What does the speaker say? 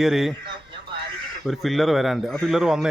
ഒരു ഫില്ലർ വരാനുണ്ട്. ആ ഫില്ലർ വന്നു.